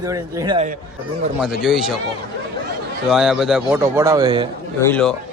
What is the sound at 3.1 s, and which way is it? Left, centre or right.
A man's voice, centre.